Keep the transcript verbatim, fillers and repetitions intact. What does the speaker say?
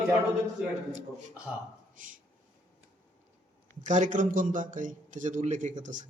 हा. कार्यक्रम कोणता काही त्याच्यात उल्लेख आहे का तसं?